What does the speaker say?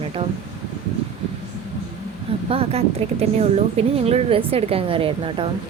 കേട്ടോ. അപ്പോൾ അതൊക്കെ അത്രയ്ക്ക് തന്നെ ഉള്ളൂ. പിന്നെ ഞങ്ങളൊരു ഡ്രസ്സ് എടുക്കാൻ കയറിയായിരുന്നു കേട്ടോ.